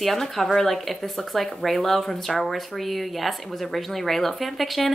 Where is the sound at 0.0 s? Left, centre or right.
Centre.